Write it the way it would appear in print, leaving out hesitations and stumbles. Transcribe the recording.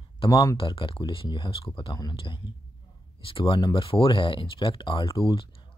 तमाम तर कैलकुलेशन जो है उसको पता होना चाहिए। इसके बाद नंबर 4 है inspect all tools.